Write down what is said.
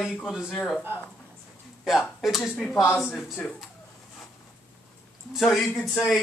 Equal to 0. Oh, that's right. Yeah, it'd just be positive 2. So you could say